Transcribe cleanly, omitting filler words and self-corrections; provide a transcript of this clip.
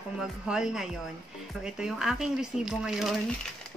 Ako mag-haul ngayon. So, ito yung aking resibo ngayon.